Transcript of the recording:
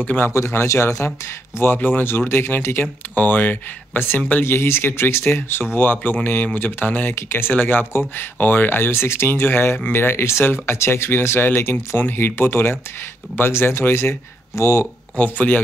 कि मैं आपको दिखाना चाह रहा था वो आप लोगों ने ज़रूर देखना है, ठीक है। और बस सिंपल यही इसके ट्रिक्स थे, सो वो आप लोगों ने मुझे बताना है कि कैसे लगे आपको। और iOS 16 जो है मेरा इटसेल्फ अच्छा एक्सपीरियंस रहा है, लेकिन फ़ोन हीट बहुत हो रहा है, बग्स हैं थोड़े से, वो होपफुली।